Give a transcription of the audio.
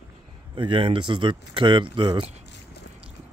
Again, this is the